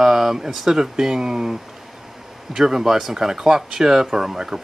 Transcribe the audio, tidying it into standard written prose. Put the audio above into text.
Instead of being driven by some kind of clock chip or a microprocessor.